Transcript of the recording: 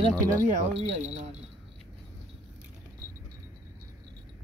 کلر وی ہے، وہ بھی ہے نال۔